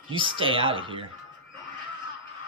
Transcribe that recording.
You stay out of here.